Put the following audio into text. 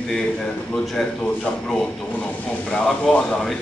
L'oggetto già pronto, uno compra la cosa, la mette.